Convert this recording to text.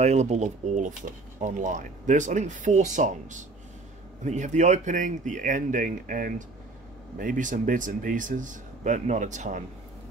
Available of all of them online. There's, I think, 4 songs. I think you have the opening, the ending, and maybe some bits and pieces, but not a ton.